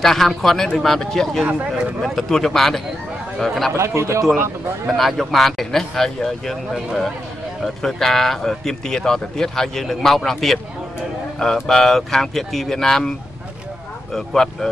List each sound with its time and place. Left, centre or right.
0.0 s speech: centre
1.4 s speech: right
2.0 s speech: centre
3.7 s speech: right
4.8 s speech: centre
14.1 s speech: centre